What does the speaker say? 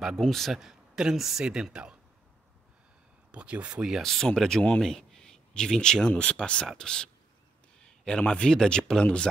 Bagunça transcendental. Porque eu fui a sombra de um homem de 20 anos passados. Era uma vida de planos.